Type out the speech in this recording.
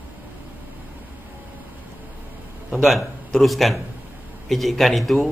Tuan-tuan, teruskan ejekan itu.